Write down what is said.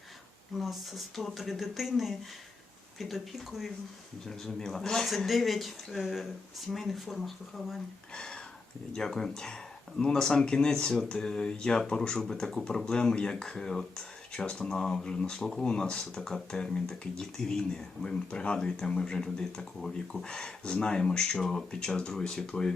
У нас 103 дитини під опікою, Зрозуміло. 29 в сімейних формах виховання. Дякую. Ну, на сам кінець, от, я порушив би таку проблему, як от часто вже на слуху у нас така термін, такий "діти війни". Ви пригадуєте, ми вже люди такого віку знаємо, що під час Другої світової